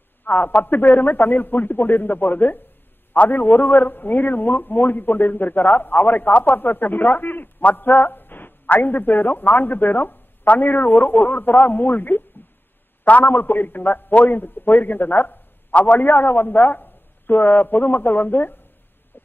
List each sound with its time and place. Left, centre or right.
0.2 s a man's voice: left